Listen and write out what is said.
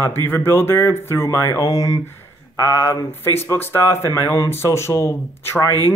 BeaverBuilder through my own Facebook stuff and my own social trying.